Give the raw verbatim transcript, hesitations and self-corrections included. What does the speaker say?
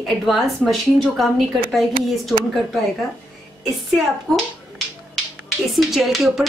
Advance machine जो काम नहीं कर पाएगी ये स्टोन कर पाएगा। इससे आपको इसी जेल के ऊपर।